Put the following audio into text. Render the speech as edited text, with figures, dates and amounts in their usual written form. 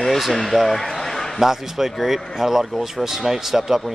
Anyways, and Matthews played great, had a lot of goals for us tonight, stepped up when